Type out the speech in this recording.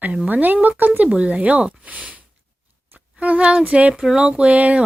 얼마나 행복한지 몰라요. 항상 제 블로그에